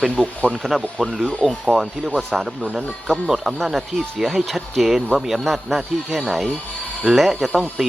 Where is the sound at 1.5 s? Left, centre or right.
Centre.